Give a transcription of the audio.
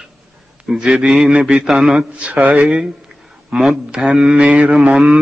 যেদিন বিতানচ্ছায়ে মধ্যাহ্নের।